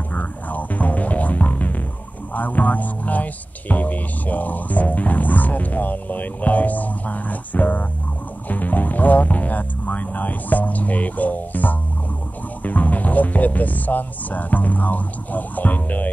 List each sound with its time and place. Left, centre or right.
0.1 s music: left
12.6 s speech: left